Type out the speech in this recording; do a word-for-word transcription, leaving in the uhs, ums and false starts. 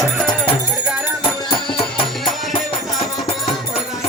కొడుకారా మగుడా. చిన్నవారిని కొట్టాబోకు కొడుకారా.